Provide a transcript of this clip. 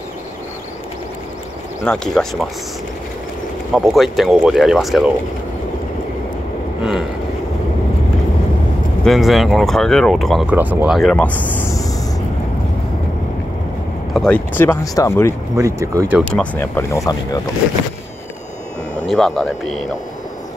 な気がします。まあ僕は 1.55 でやりますけど、うん。全然このカゲロウとかのクラスも投げれます。ただ一番下は無理無理っていうか浮いておきますね、やっぱりノーサミングだと。うん、2番だね、 PE の。